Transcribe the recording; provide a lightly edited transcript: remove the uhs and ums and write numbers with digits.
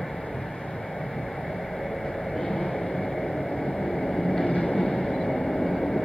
(no speech)